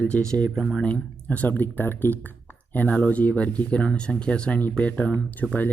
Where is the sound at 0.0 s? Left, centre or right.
Centre.